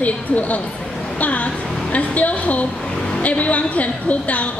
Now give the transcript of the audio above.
To us, but I still hope everyone can put down.